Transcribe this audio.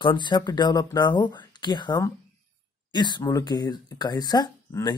Concept develop ना हो कि हम इस मुल्क का हिस्सा नहीं।